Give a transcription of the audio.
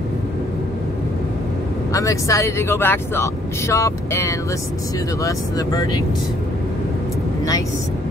I'm excited to go back to the shop and listen to the rest of the verdict. Nice.